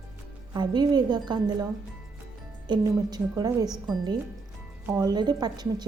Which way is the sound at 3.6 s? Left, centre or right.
Centre.